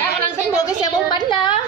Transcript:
Con đang tính mua cái xe bốn bánh đó.